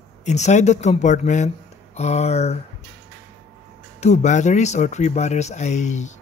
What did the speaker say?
Inside that compartment are two batteries or three batteries. I